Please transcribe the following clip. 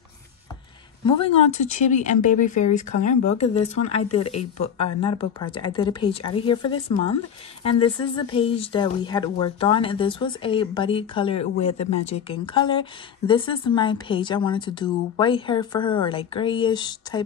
Moving on to Chibi and Baby Fairies coloring book. This one I did a book, not a book project. I did a page out of here for this month. And this is the page that we had worked on. And this was a buddy color with magic and color. This is my page. I wanted to do white hair for her, or like grayish type.